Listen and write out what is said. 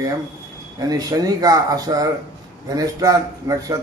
AM, यानी शनि का असर धनिष्ठा नक्षत्र।